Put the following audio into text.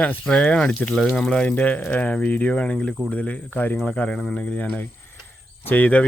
Spray ആണ് അടിച്ചിട്ടുള്ളത്. നമ്മൾ അതിന്റെ വീഡിയോ വേണമെങ്കിൽ കൂടുതൽ കാര്യങ്ങളൊക്കെ അറിയണമെന്നുണ്ടെങ്കിൽ ഞാൻ ചെയ്ത.